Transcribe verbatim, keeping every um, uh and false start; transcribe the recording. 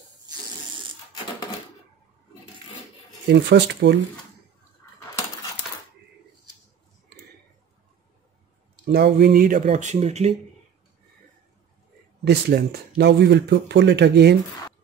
In first pull, now we need approximately this length. Now we will pull it again.